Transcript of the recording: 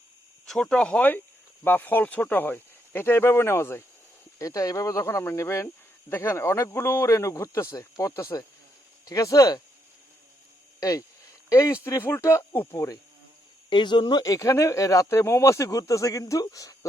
ছোট হয় বা ফল ছোট হয়। এটা এভাবে নেওয়া যায়। এটা এভাবে যখন আপনি নেবেন, দেখেন অনেকগুলো রেণু ঘুরতেছে, পড়তেছে, ঠিক আছে? এই স্ত্রী ফুলটা উপরে, এই জন্য এখানে রাতে মৌমাছি ঘুরতেছে, কিন্তু।